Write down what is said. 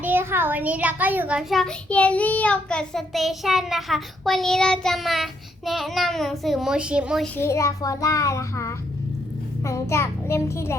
ดีค่ะ วันนี้เราก็อยู่กับช่องเยลลี่โยเกิร์ตสเตชันนะคะ วันนี้เราจะมาแนะนำหนังสือโมชิโมชิลาฟอด้านะคะ หลังจากเล่มที่แล้ว